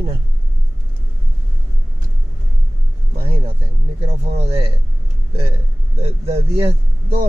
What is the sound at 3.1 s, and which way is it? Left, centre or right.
Speech, right.